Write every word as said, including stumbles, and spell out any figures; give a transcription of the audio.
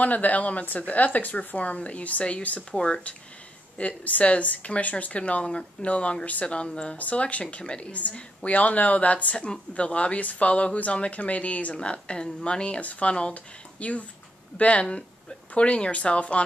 One of the elements of the ethics reform that you say you support, it says commissioners could no longer, no longer sit on the selection committees. Mm-hmm. We all know that's the lobbyists follow who's on the committees and that and money is funneled. You've been putting yourself on